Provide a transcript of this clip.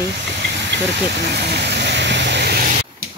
Pergi, teman-teman.